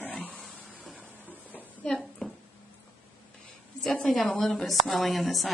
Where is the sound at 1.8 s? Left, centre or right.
Centre.